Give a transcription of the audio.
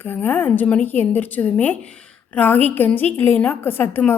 5 மணிக்கு எந்திரிச்சதுமே ராகி கஞ்சி இல்லைன்னா சத்து மாவு.